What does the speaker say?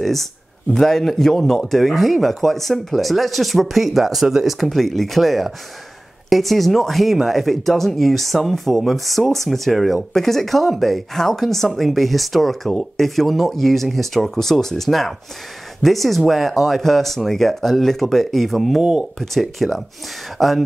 Then you're not doing HEMA, quite simply. So let's just repeat that so that it's completely clear. It is not HEMA if it doesn't use some form of source material, because it can't be. How can something be historical if you're not using historical sources? Now, this is where I personally get a little bit even more particular. And